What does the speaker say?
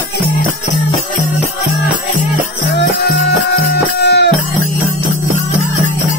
(no speech)